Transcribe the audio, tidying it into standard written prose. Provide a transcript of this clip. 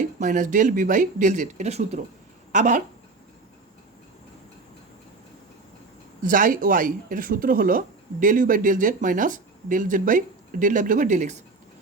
Minus del B by del Z, এটা সূত্র। আবার যাই ওয়াই, এটা সূত্র হলো del U by del Z minus del Z by del W by del X.